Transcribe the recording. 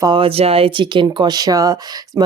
পাওয়া যায়, চিকেন কষা।